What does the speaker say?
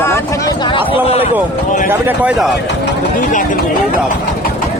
আসসালামু আলাইকুম। গাভীটা কয় দাঁত? দুই দাঁতের। দুই দাঁত।